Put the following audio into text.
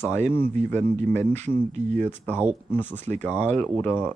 Sein, wie wenn die Menschen, die jetzt behaupten, es ist legal oder